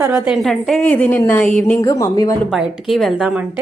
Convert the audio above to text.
తర్వాత ఏంటంటే ఇది నిన్న ఈవినింగ్ మమ్మీ వాళ్ళు బయటికి వెళ్దామంటే.